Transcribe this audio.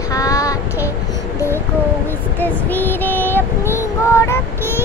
ठाठ है। देखो इस तस्वीरें अपनी गौरव की।